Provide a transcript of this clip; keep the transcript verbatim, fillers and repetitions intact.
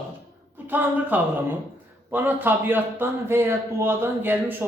Bu tanrı kavramı bana tabiattan veya doğadan gelmiş.